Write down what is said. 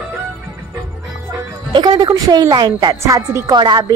এখানে দেখুন সেই লাইনটা, ঝাঁঝরি করা,